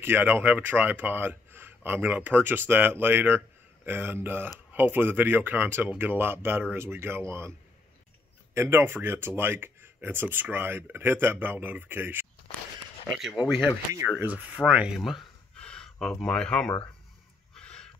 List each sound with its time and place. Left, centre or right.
0.0 s speech: right
8.5 s speech: right
14.0 s speech: right
15.0 s speech: centre
15.5 s a sound: centre